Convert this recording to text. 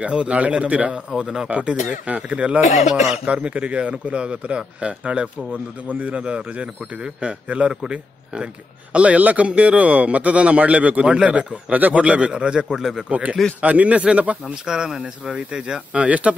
ಹೌದು, ನಾಳೆ ಕೊಡ್ತೀರಾ? ಹೌದು, ನಾವು ಕೊಟ್ಟಿದ್ದೀವಿ. ಯಾಕಂದ್ರೆ ಎಲ್ಲ ನಮ್ಮ ಕಾರ್ಮಿಕರಿಗೆ ಅನುಕೂಲ ಆಗೋ ತರ ನಾಳೆ ಒಂದು ದಿನದ ರಜೆಯನ್ನು ಕೊಟ್ಟಿದ್ದೀವಿ. ಎಲ್ಲರೂ ಕೊಡಿ. Thank you. ಅಲ್ಲ, ಎಲ್ಲ ಕಂಪ್ನಿಯವರು ಮತದಾನ ಮಾಡಲೇಬೇಕು, ರಜೆ ಕೊಡ್ಲೇಬೇಕು, ರಜೆ ಕೊಡ್ಲೇಬೇಕು. ಅಟ್ಲೀಸ್ಟ್. ನಿನ್ನ ಹೆಸರೇನಪ್ಪ? ನಮಸ್ಕಾರ, ನನ್ನ ಹೆಸರು ರವಿತೇಜ. ಎಷ್ಟಪ್ಪ?